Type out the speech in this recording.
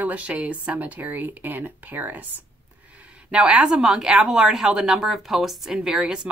Lachaise Cemetery in Paris. Now, as a monk, Abelard held a number of posts in various